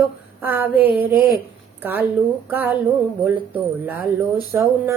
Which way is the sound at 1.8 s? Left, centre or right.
Centre.